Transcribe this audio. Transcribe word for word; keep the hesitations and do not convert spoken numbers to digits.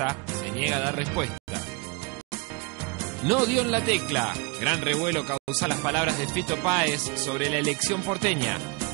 Se niega a dar respuesta. No dio en la tecla. Gran revuelo causó las palabras de Fito Páez sobre la elección porteña.